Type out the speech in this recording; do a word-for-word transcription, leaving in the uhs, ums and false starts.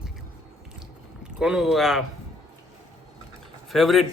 કોનું આ ફેવરેટ?